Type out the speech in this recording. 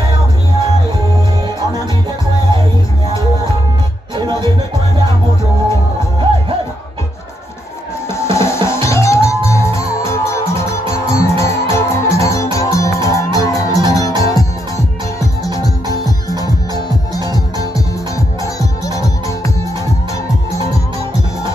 Hey, hey.